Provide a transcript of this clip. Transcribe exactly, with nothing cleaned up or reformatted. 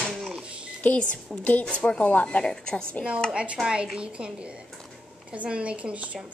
Unleash. Gates, gates work a lot better, trust me. No, I tried, but you can't do that. Because then they can just jump.